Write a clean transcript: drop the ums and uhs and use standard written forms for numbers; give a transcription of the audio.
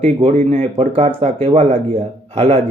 ઘોડીને પડકારતા કહેવા લાગ્યા, હાલાજી.